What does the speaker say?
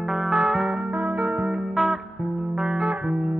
(no speech)